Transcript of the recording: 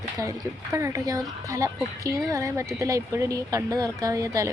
കഴിക്കും. ഇപ്പോഴാട്ടോ ഞാൻ ഒന്ന് തല പൊക്കിയെന്ന് പറയാൻ പറ്റത്തില്ല. ഇപ്പോഴും എനിക്ക് കണ്ണ് തുറക്കാൻ വയ്യ, തല.